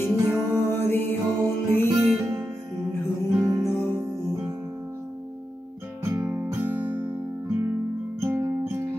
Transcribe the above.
And you're the only one who knows.